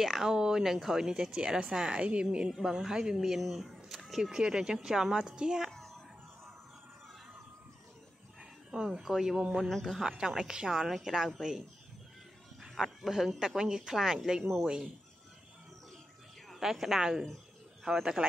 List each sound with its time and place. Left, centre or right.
0.0 s speech: centre
5.7 s music: centre
8.4 s speech: centre
12.7 s speech: centre
16.5 s speech: centre